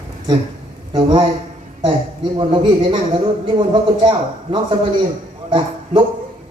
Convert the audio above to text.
ดอกไม้ไปนิมนต์หลวงพี่ไปนั่งตรงนู้นนิมนต์พระคุณเจ้าน้องสามเณรไปลุก